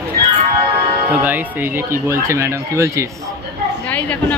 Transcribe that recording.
তো গাইস, এই যে কি বলছে ম্যাডাম, কি বলছিস? গাইজ, এখন।